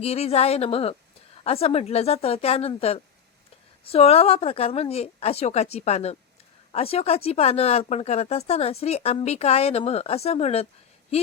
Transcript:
गिरिजाय नमः असं म्हटलं जातं. त्यानंतर 16वा प्रकार म्हणजे अशोकाची पानं. अशोकाची पानं अर्पण करत असताना श्री अंबिकाय नमः असं म्हणत ही.